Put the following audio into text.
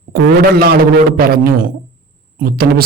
കൂടെയുള്ള ആളുകളോട് പറഞ്ഞു, മുത്തുനബി.